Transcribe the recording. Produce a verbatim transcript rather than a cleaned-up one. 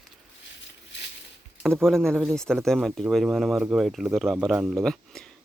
അതുപോലെ നിലവിൽ ഈ സ്ഥലത്തെ മറ്റൊരു വരുമാന മാർഗ്ഗമായിട്ടുള്ളത് റബ്ബറാണുള്ളത്.